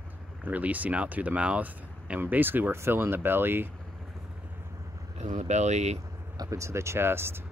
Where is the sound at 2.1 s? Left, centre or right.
Right.